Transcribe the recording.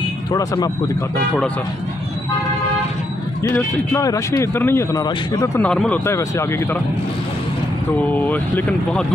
थोड़ा सा मैं आपको दिखाता हूँ थोड़ा सा। ये जो इतना रश नहीं, इधर नहीं है इतना रश, इधर तो नॉर्मल होता है वैसे आगे की तरह तो, लेकिन वहाँ।